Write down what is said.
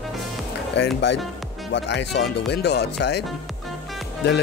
And by what I saw on the window outside, the